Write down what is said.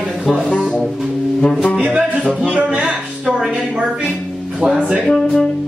Even close. The Adventures of Pluto Nash, starring Eddie Murphy, classic.